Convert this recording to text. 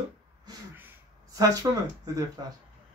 Saçma mı hedefler?